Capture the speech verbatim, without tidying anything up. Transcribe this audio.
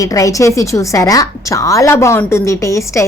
Try చేసి చూసారా? చాలా బాగుంటుంది టేస్ట్.